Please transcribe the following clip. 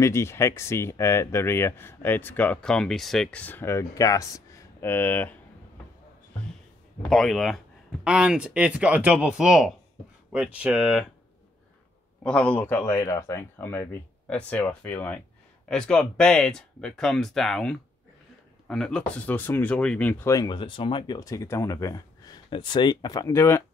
Midi Hexi at the rear. It's got a Combi 6 gas boiler, and it's got a double floor, which we'll have a look at later, I think, or maybe. Let's see what I feel like. It's got a bed that comes down, and it looks as though somebody's already been playing with it, so I might be able to take it down a bit. Let's see if I can do it.